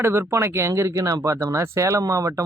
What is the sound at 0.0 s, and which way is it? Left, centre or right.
Speech, right.